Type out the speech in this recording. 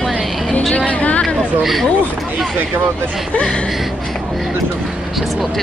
Enjoy. Just walked.